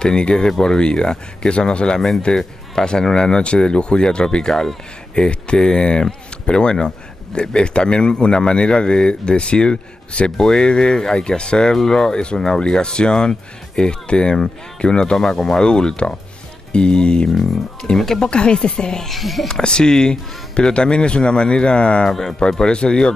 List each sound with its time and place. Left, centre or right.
0.0 s a man's voice: left
11.7 s speech: centre
12.1 s a man's voice: left
12.4 s a man's voice: left
17.9 s speech: centre
18.2 s a man's voice: left
19.0 s speech: centre
19.4 s a man's voice: left
22.0 s speech: centre
22.7 s a man's voice: left